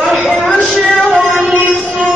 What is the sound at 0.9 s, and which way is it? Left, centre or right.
Music, centre.